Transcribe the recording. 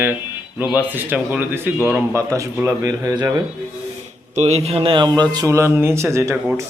Lobar system করে দিছি, গরম বাতাসগুলো বের হয়ে যাবে। তো এখানে আমরা চুলার নিচে যেটা করছি।